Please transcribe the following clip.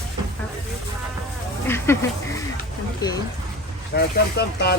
โอเค ส้มตำ